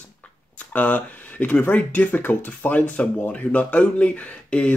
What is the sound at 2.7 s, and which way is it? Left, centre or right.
Speech, left.